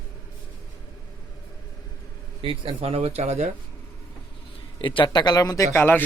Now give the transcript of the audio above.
Fix and fun হবে 4000। এই চারটা কালার মধ্যে কালার।